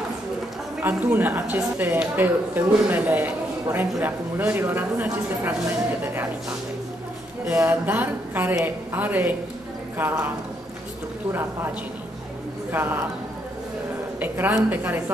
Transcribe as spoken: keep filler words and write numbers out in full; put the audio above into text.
Adună aceste, pe, pe urmele curentului acumulărilor, adună aceste fragmente de realitate, dar care are ca structura paginii, ca ecran pe care